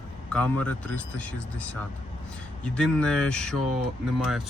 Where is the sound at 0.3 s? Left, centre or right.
Centre.